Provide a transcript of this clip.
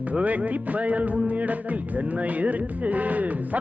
வெட்டி பயல் உன்னிடத்தில் என்ன இருக்கு?